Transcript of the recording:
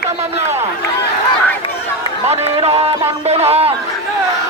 মামলা মানি না, মানব না।